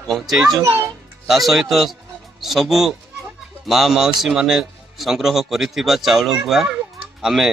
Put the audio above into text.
ପହଞ୍ଚେଇଛୁ। ତା ସହିତ ସବୁ ମା ମାଉସୀ ମାନେ ସଂଗ୍ରହ କରିଥିବା ଚାଉଳ ଗୁଆ ଆମେ।